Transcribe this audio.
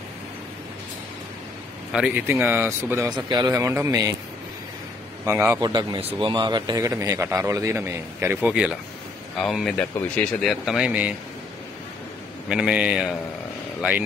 හරි, ඉතින් සුබ දවසක් යාළුවෝ හැමෝටම. මේ මං ආවා පොඩ්ඩක් මේ සුපර් මාකට් එකකට, මෙහෙ කටාර් වල තියෙන මේ කැරිෆෝ කියලා. ආවම මේ දැක්ක විශේෂ දෙයක් තමයි මේ මෙන්න මේ ලයින්.